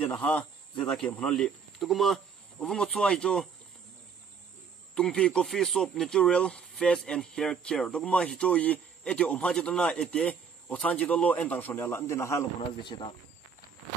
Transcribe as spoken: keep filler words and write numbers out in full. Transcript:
Na ha zeta ke mhona li tukuma ovungo tswa hicho Tungpi Coffee Soap Natural Face and Hair Care tukuma hicho yi ete omha jitana ete osan jito lo entang shonya la ndena ha lo mhona ze cheta.